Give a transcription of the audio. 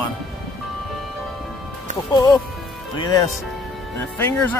Oh, look at this. The fingers